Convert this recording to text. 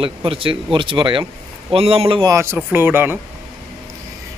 കുറച്ച് പറയാം. ഒന്ന് നമ്മൾ വാഷർ ഫ്ലൂയിഡാണ്.